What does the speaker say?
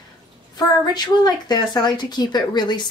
For a ritual like this, I like to keep it really